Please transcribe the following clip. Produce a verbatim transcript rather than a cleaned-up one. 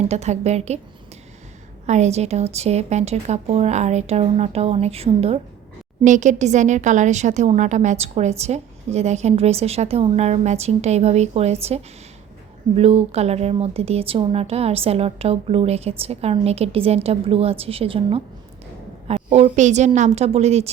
থাকবে আর কি। আর এই যে এটা হচ্ছে প্যান্টের কাপড়, আর এটার ওড়নাটাও অনেক সুন্দর। নেকের ডিজাইনের কালারের সাথে ওড়নাটা ম্যাচ করেছে। যে দেখেন ড্রেসের সাথে ওড়নার ম্যাচিংটা এভাবেই করেছে, ব্লু কালারের মধ্যে দিয়েছে ওড়নাটা, আর সালোয়ারটাও ব্লু রেখেছে, কারণ নেকের ডিজাইনটা ব্লু আছে সেজন্য। আর ওর পেজের নামটা বলে দিচ্ছি।